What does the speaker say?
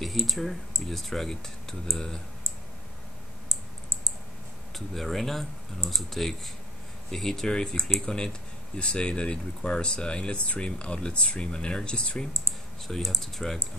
The heater, we just drag it to the arena, and also take the heater. If you click on it, you say that it requires an inlet stream, outlet stream, and energy stream. So you have to drag a